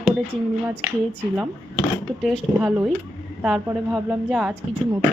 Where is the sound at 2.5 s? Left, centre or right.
Centre.